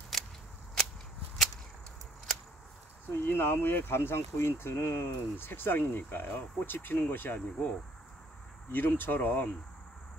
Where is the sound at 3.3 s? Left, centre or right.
Left.